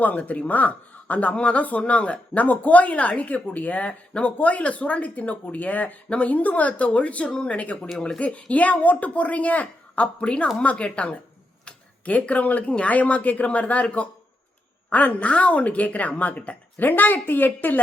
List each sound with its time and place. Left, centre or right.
0.0 s a woman's voice: left